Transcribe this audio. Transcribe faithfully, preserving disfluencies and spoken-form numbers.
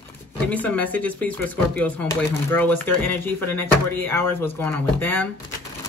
Give me some messages, please, for Scorpio's homeboy, homegirl. What's their energy for the next forty-eight hours? What's going on with them?